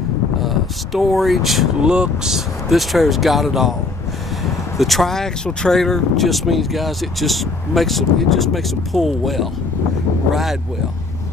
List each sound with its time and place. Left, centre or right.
0.4 s speech: centre
4.7 s speech: centre